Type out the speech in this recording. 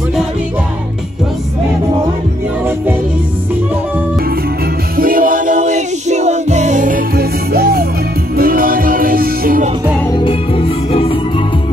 Navidad, próspero año de felicidad. We wanna wish you a Merry Christmas. We wanna wish you a Merry Christmas.